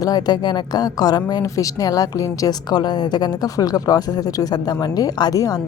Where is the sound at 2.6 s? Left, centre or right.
Left.